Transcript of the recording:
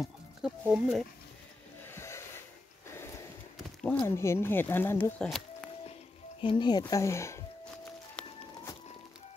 คือผมเลย ว่าหันเห็นเห็ดอันนั้นด้วยไง เห็นเห็ดไอ้